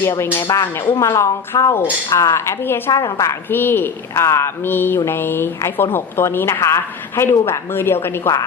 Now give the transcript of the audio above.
เดียวเป็นไงบ้างเนี่ยอุ้มมาลองเข้าแอปพลิเคชันต่างๆที่มีอยู่ใน iPhone 6 ตัวนี้นะคะ ให้ดูแบบมือเดียวกันดีกว่า